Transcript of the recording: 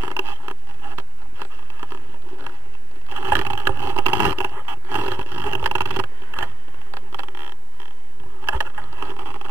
(no speech)